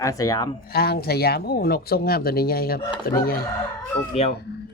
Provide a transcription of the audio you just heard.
อาสยาม อ่างสยามโอ้นกทรงงามตัวนี้ใหญ่ครับ ตัวนี้ใหญ่ ลูกเดียว